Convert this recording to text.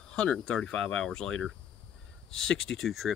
135 hours later, 62 trips.